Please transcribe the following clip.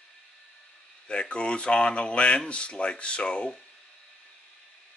That goes on the lens like so.